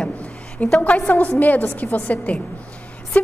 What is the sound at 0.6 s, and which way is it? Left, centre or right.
A woman's voice, left.